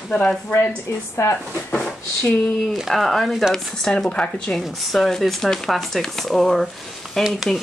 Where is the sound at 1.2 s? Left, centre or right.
Left.